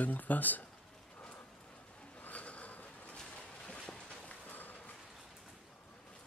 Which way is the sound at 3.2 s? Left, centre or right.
Centre.